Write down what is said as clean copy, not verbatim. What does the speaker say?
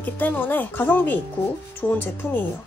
있기 때문에 가성비 있고 좋은 제품이에요.